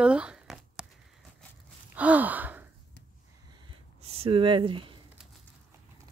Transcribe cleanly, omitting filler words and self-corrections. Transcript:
Todo. Oh, su madre.